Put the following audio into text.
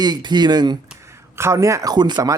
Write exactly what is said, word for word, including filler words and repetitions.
อีกทีหนึ่ง คราวเนี้ยคุณสามารถ